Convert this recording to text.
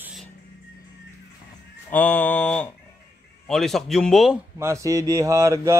Oli sok jumbo masih di harga